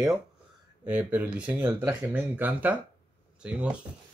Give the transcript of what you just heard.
Pero el diseño del traje me encanta. Seguimos.